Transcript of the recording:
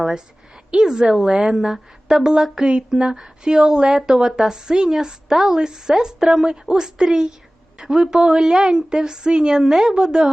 І зелена та блакитна, фіолетова та синя стали сестрами у стрій. Ви погляньте в синє небо до.